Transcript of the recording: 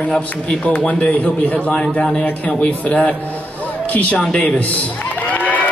Up some people. One day he'll be headlining down there. I can't wait for that. Keyshawn Davis.